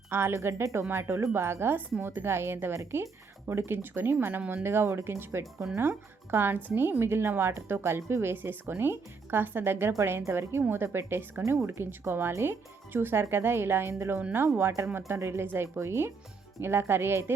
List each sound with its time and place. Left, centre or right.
0.1 s speech: right
5.7 s speech: right
11.4 s speech: right
11.9 s speech: right